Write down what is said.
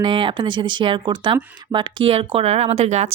আপনাদের সাথে শেয়ার করতাম, বাট কি আর করার, আমাদের গাছ।